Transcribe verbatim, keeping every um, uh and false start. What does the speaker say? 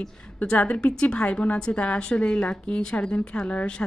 তো যাদের পিচ্চি ভাই বোন আছে তারা আসলেই লাকি, সারাদিন খেলার সাথে।